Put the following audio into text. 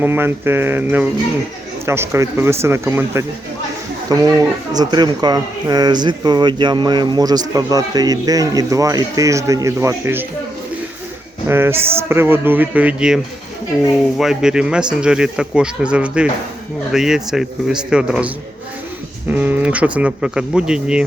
Моменти не, ну, тяжко відповісти на коментарі. Тому затримка з відповідями може складати і день, і два, і тиждень, і 2 тижні. З приводу відповіді у Viber месенджері також не завжди вдається відповісти одразу. Якщо це, наприклад, будні дні,